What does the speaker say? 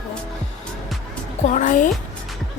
কড়াইয়ে।